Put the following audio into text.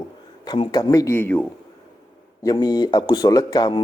ทำกรรมไม่ดีอยู่ ยังมีอกุศลกรรม